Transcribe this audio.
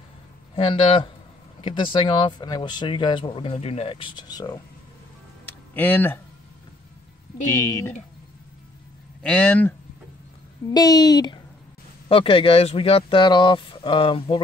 And get this thing off, and I will show you guys what we're going to do next. So, indeed. Indeed. Okay, guys, we got that off. What we're